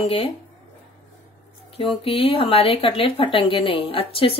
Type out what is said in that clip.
क्योंकि हमारे कटलेट फटेंगे नहीं, अच्छे से।